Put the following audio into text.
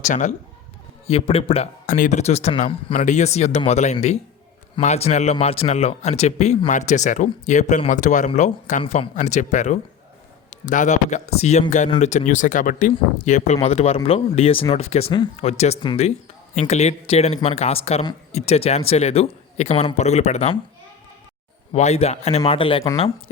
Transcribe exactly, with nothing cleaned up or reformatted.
Channel. ఎప్పుడెప్పుడా అని ఎదురు చూస్తున్నాం. మన డిఎస్సి యుద్ధం మొదలైంది. మార్చి నెలలో మార్చి నెలలో అని చెప్పి మార్చేశారు. ఏప్రిల్ మొదటి వారంలో కన్ఫర్మ్ అని చెప్పారు. దాదాపుగా సీఎం గారి నుండి వచ్చిన న్యూసే కాబట్టి ఏప్రిల్ మొదటి వారంలో డిఎస్సి నోటిఫికేషన్ వచ్చేస్తుంది. ఇంకా లేట్ చేయడానికి మనకు ఆస్కారం ఇచ్చే ఛాన్సే లేదు. ఇక మనం పరుగులు పెడదాం. వాయిదా అనే మాట లేకుండా.